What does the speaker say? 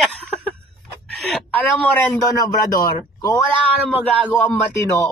Alam mo, Rendon Labrador, kung wala ka nang magagawa matino,